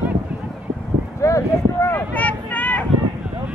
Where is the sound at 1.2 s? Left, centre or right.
Left.